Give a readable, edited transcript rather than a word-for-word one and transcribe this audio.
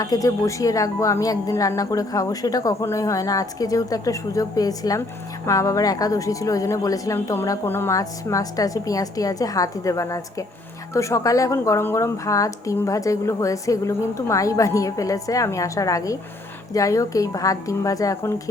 মাকে যে বসিয়ে রাখবো, আমি একদিন রান্না করে খাবো, সেটা কখনোই হয় না। আজকে যেহেতু একটা সুযোগ পেয়েছিলাম, মা বাবার একাদশী ছিল, ওই জন্য বলেছিলাম তোমরা কোনো মাছটা আছে, পেঁয়াজটি আছে, হাতই দেবা না আজকে। তো সকালে এখন গরম গরম ভাত, ডিম ভাজা এগুলো হয়েছে, এগুলো কিন্তু মাই বানিয়ে ফেলেছে আমি আসার আগেই। যাই হোক, এই ভাত ডিম ভাজা এখন খেয়ে।